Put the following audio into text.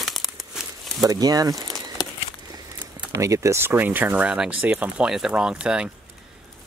But again, let me get this screen turned around. I can see if I'm pointing at the wrong thing.